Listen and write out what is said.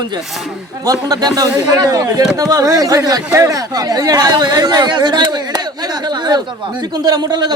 বল কোনটা দেন দাও, এটা বল। চিকন ধরে মোটা।